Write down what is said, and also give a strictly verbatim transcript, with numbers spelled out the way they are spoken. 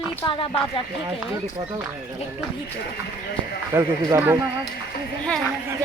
পাড়া বাজার থেকে একটু ভিতরে। কালকে কি যাবো? হ্যাঁ।